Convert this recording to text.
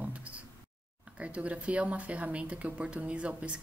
A cartografia é uma ferramenta que oportuniza ao pesquisador.